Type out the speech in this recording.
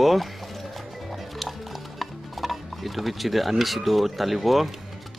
Etu piche te anise tu dalibo.